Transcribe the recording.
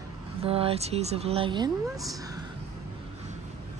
Varieties of leggings.